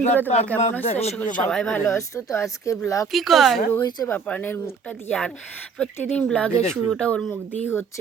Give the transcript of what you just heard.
বন্ধুরা, তোমরা কেমন আছো? আশা করি সবাই ভালো আছো। তো আজকে ব্লগ কি কয়? শুরু হয়েছে বাপানের মুখটা দিয়ে, আর প্রতিদিন ব্লগের শুরুটা ওর মুখ দিয়েই হচ্ছে।